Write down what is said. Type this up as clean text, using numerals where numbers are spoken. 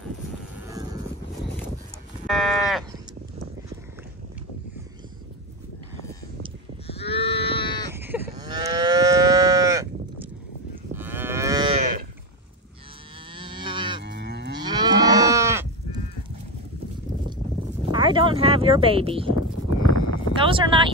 I don't have your baby. Those are not.